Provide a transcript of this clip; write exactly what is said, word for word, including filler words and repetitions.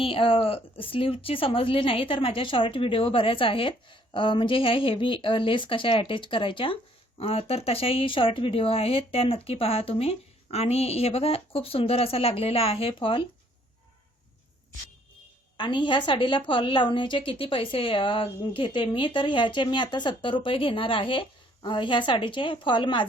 स्लीवची समजली नाही तर माझ्या शॉर्ट व्हिडिओ बऱ्याच आहेत, म्हणजे ह्या हेवी लेस कशा अटॅच करायच्या, तर तशाही शॉर्ट व्हिडिओ आहेत, त्या नक्की पहा तुम्ही. आणि हे बघा, खूप सुंदर असा लागलेला आहे फॉल. आणि ह्या साडीला फॉल लावण्याचे किती पैसे घेते मी, तर ह्याचे मी आता सत्तर रुपये घेणार आहे ह्या साडीचे फॉल. माझा.